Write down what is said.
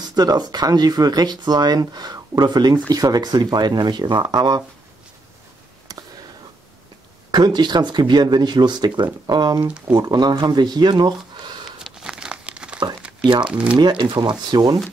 Müsste das Kanji für rechts sein oder für links. Ich verwechsel die beiden nämlich immer. Aber könnte ich transkribieren, wenn ich lustig bin. Gut, und dann haben wir hier noch ja, mehr Informationen.